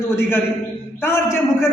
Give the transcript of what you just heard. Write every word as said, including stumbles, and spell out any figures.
অধিকারী, তার যে মুখের।